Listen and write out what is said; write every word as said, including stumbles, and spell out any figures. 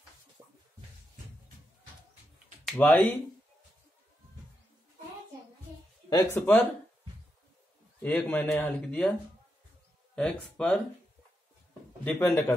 Y x पर, एक मैंने यहां लिख दिया एक्स पर डिपेंड कर।